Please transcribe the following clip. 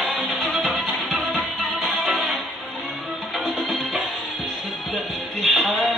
صدقت حالي.